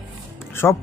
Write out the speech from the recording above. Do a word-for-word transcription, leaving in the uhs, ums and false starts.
সব।